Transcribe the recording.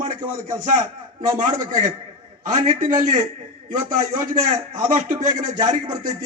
ಪ್ರಾಮಾಣಿಕವಾದ ಕೆಲಸ ನಾವು ಮಾಡಬೇಕಾಗತ್ತೆ. ಆ ನಿಟ್ಟಿನಲ್ಲಿ ಇವತ್ತು ಆ ಯೋಜನೆ ಆದಷ್ಟು ಬೇಗನೆ ಜಾರಿಗೆ ಬರ್ತೈತಿ.